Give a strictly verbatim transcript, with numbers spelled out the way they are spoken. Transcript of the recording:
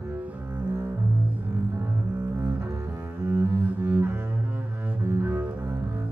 (no speech)